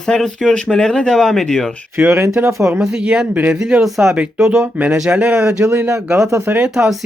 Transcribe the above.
Servis görüşmelerine devam ediyor. Fiorentina forması giyen Brezilyalı sağ bek Dodo menajerler aracılığıyla Galatasaray'a tavsiye